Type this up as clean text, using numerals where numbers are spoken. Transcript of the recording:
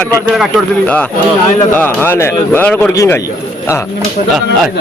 ആ ആ ആനെ വേറെ കൊടുക്കും കൈ. ആ ആ.